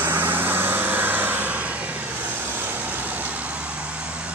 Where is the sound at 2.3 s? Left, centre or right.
Right.